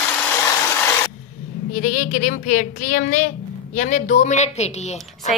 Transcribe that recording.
ये देखिए क्रीम फेंट ली हमने, ये हमने 2 मिनट फेंटी है।